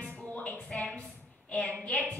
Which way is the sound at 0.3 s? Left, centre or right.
Left.